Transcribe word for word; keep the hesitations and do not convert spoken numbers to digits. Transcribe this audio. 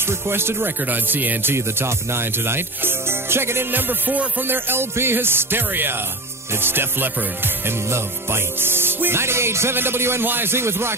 Requested record on T N T, the top nine tonight. Check it in number four from their L P Hysteria. It's Def Leppard and Love Bites. ninety-eight point seven W N Y C with Rock.